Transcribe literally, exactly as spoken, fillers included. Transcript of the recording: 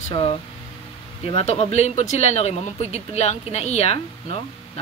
So, di mato ma-blame pod sila, no, kay mao man pud gyud nila ang kinaiya, no?